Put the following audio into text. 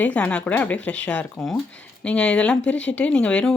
Days ஆனால் கூட அப்படியே ஃப்ரெஷ்ஷாக இருக்கும். நீங்கள் இதெல்லாம் பிரிச்சுட்டு நீங்கள் வெறும்